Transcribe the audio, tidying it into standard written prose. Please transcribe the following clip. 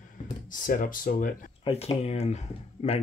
set up so that I can